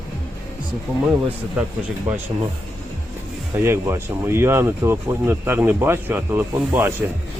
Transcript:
Все помилося, також як бачимо. А як бачимо, я на телефоні так не бачу, а телефон бачить.